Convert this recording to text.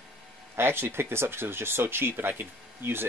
I actually picked this up because it was just so cheap and I could use it.